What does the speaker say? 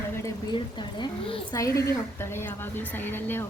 ಕೆಳಗಡೆ ಬೀಳ್ತಾಳೆ, ಸೈಡಿಗೆ ಹೋಗ್ತಾಳೆ, ಯಾವಾಗಲೂ ಸೈಡಲ್ಲೇ.